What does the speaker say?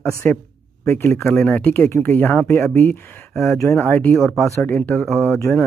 Accept पे click कर लेना है, ठीक है, क्योंकि यहाँ पे अभी जो है ना आईडी और पासवर्ड इंटर जो है ना।